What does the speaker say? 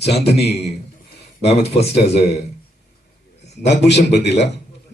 Chandni ma'am first as A Nagabhushan ಬಂದಿಲ್ಲ.